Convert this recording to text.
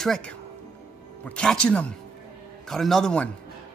Trick. We're catching them. Caught another one.